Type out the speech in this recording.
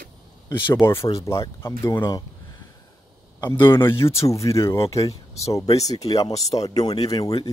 It's your boy First Black. I'm doing a YouTube video, okay? So basically, I'm gonna start doing, even